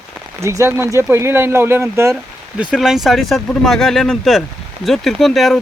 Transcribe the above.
Zigzag म्हणजे पहिली line लावल्यानंतर दुसरी लाईन 7.5 फूट मागं आल्यानंतर जो त्रिकोण तयार होतो.